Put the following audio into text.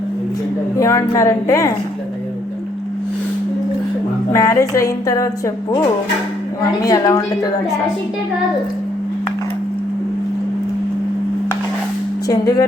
ఏమంటున్నారంటే, మ్యారేజ్ అయిన తర్వాత చెప్పు మమ్మీ ఎలా వండుతుంది అని. యాసిడ్డే కాదు. చందు గారు.